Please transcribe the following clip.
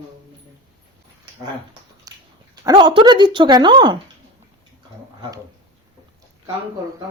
হ্যাঁ। আরে অতটা দিচ্ছ কেন? হ্যাঁ। কাউন্ট করো।